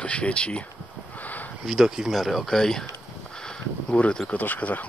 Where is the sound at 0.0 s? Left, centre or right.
Centre.